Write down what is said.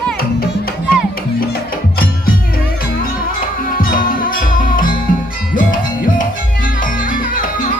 Yo yo.